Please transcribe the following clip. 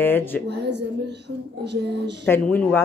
وهذا ملح أجاج. تنوين.